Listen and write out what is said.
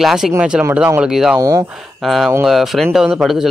Classic மேட்ச்சில் மட்டும்தான் உங்களுக்கு இதாகும். உங்கள் ஃப்ரெண்டை வந்து படுக்க.